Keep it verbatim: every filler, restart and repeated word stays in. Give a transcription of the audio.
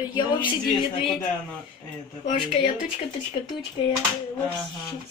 Я Ну, вовсе не медведь. неизвестно, Куда оно это Ложка, я тучка, тучка, тучка, я Ага.